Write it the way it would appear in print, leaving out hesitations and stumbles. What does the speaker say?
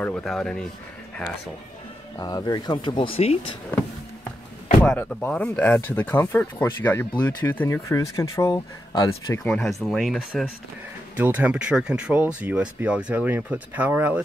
It without any hassle. Very comfortable seat. Flat at the bottom to add to the comfort. Of course, you got your Bluetooth and your cruise control. This particular one has the lane assist, dual temperature controls, USB auxiliary inputs, power outlets.